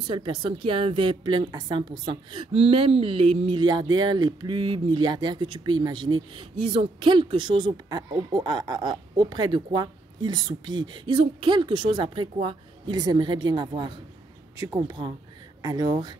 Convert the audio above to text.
Seule personne qui a un verre plein à 100%. Même les milliardaires les plus milliardaires que tu peux imaginer, ils ont quelque chose auprès de quoi ils soupirent. Ils ont quelque chose après quoi ils aimeraient bien avoir. Tu comprends? Alors,